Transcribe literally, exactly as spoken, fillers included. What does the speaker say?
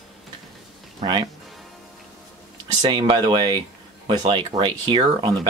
Right? Same, by the way, with like right here on the back.